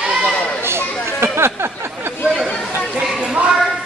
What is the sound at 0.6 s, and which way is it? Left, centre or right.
Chatter, right.